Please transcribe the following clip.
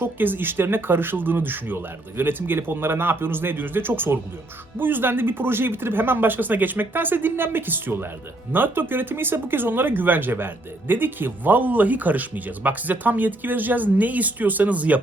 Çok kez işlerine karışıldığını düşünüyorlardı. Yönetim gelip onlara ne yapıyorsunuz ne ediyorsunuz diye çok sorguluyormuş. Bu yüzden de bir projeyi bitirip hemen başkasına geçmektense dinlenmek istiyorlardı. Naughty Dog yönetimi ise bu kez onlara güvence verdi. Dedi ki vallahi karışmayacağız. Bak size tam yetki vereceğiz, ne istiyorsanız yapın.